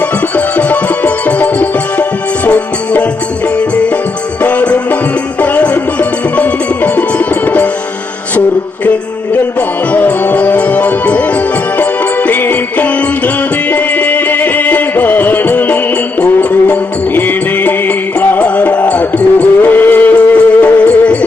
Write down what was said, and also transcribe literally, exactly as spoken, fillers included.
சொந்தங்களே வரும் தரும் சொர்க்கங்கள் வாழ்க. தேன் சிந்துதே வானம் இணை தாலாட்டுவே.